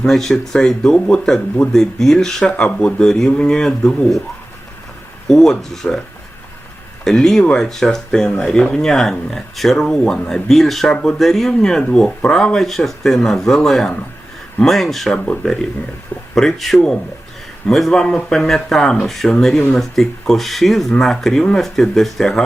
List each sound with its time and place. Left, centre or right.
0.0 s speech: centre
5.3 s speech: centre
7.0 s speech: centre
10.9 s speech: centre
11.2 s speech: centre
15.1 s speech: centre